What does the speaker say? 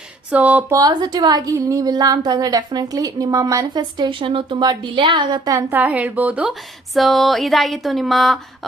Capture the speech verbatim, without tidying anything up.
So positive ಆಗಿ ಇಲ್ಲಿ ನೀವಿಲ್ಲ ಅಂತಂದ್ರೆ ಡೆಫಿನೆಟ್ಲಿ ನಿಮ್ಮ ಮ್ಯಾನಿಫೆಸ್ಟೇಷನ್ ತುಂಬಾ ಡಿಲೇ ಆಗತ್ತೆ ಅಂತ ಹೇಳ್ಬೋದು. ಸೊ ಇದಾಗಿತ್ತು ನಿಮ್ಮ.